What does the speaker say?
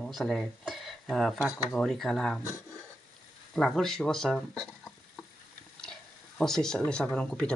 O să le fac o găurică la vârf și o să le salvăm cu pită.